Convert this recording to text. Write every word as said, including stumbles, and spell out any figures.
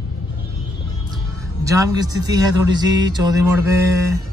जाम की स्थिति है थोड़ी सी चौधरी मोड़ पे।